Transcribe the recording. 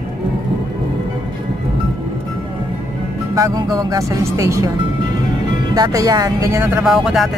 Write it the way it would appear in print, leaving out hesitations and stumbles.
Bagong gawang gasoline station. Dati yan, ganyan ang trabaho ko dati.